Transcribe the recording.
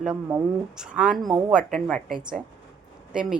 मऊ छान मऊ वाटण वाटायचं आहे ते.